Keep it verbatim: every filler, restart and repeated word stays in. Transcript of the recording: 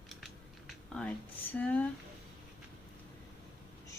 Artı.